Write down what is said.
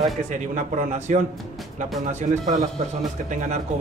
Que sería una pronación. La pronación es para las personas que tengan arco